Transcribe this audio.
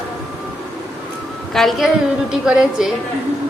কালকে রুটি করেছে।